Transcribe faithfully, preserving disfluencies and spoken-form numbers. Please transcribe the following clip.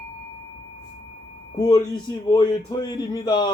구월 이십오일 토요일입니다.